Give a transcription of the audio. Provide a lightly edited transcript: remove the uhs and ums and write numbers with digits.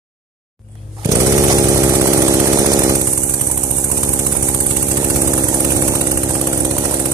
(no speech)